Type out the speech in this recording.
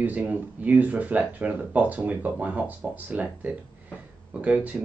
Using Use Reflector, and at the bottom we've got my hotspot selected. We'll go to